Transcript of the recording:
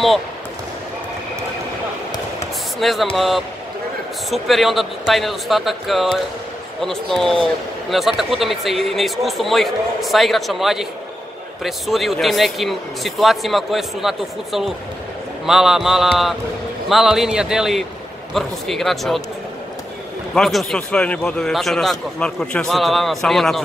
Ne znam, super je onda taj nedostatak, odnosno nedostatak utakmice i neiskustvo mojih saigrača mlađih presudi u tim nekim situacijama koje su, znate, u futsalu mala linija deli vrhunske igrače od Važno su osvojeni bodovi večeras, Marko, čestitam. Hvala vama, samo napred.